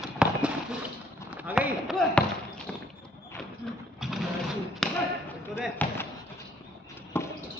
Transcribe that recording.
आ गई। इसको दे।